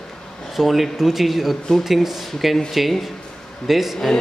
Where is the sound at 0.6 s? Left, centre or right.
Centre.